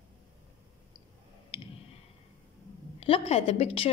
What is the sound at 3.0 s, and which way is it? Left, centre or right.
Speech, left.